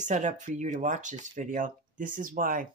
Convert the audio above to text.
Set up for you to watch this video. This is why.